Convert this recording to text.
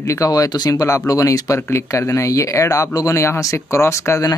लिखा हुआ है, तो सिंपल आप लोगों ने इस पर क्लिक कर देना है। ये ऐड आप लोगों ने यहाँ से क्रॉस कर देना।